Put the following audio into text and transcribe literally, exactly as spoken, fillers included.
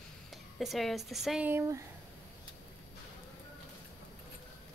This area is the same.